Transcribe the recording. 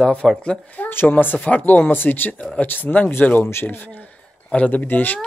Daha farklı. Hiç olmazsa farklı olması için açısından güzel olmuş Elif. Arada bir değişiklik.